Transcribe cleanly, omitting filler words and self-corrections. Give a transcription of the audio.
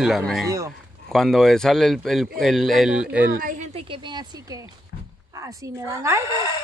Men. Cuando sale el No, hay gente que viene así que, así me dan algo.